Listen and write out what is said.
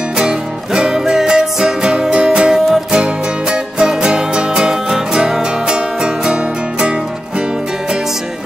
Dame, Señor, tu palabra. Oye, Señor.